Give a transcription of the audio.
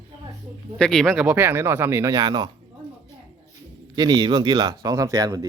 แต่กี้มันก็บ่แพงเด้เนาะซ้ำนี่เนาะยาเนาะ เจนี่เบิ่งติล่ะ2-3 แสนพุ่นติ